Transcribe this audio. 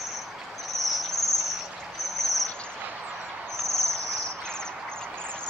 (no speech)